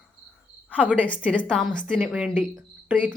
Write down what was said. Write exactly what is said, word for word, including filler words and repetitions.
അവിടെ സ്ഥിര താമസത്തിന് വേണ്ടി ട്രീറ്റ്മെൻറ്റ്.